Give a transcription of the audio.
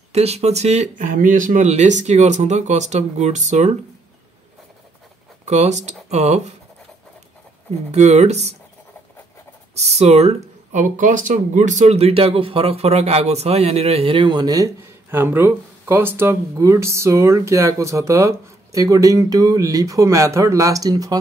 त्यसपछि हामी यसमा लेस के गर्छौँ त? Cost of goods sold, cost of goods sold. अब cost of goods sold दुईटाको फरक फरक आएको छ। यहाँनिर हेऱ्यौँ भने हाम्रो cost of goods sold के आएको छ त? According to LIFO method, last in first.